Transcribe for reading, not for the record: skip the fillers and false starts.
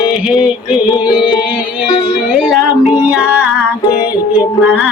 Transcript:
আমি আগে না।